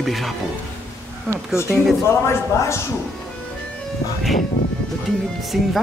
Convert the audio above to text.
Beijar, pô. Ah, porque eu tenho medo. Fala mais baixo. Ah, é? Eu tenho medo de ser invadido.